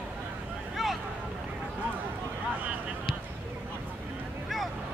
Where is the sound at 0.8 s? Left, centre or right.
Centre.